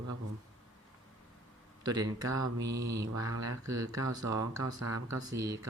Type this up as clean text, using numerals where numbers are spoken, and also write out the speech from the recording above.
ครับผม ตัวเด่น 9 มีวางแล้วคือ 92 93 94